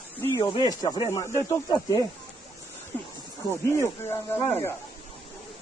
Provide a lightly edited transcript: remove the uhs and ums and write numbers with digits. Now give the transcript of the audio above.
Dio bestia, ma tocca a te. Oh, Dio, guarda.